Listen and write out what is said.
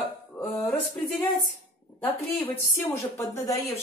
Распределять, наклеивать всем уже поднадоевшие.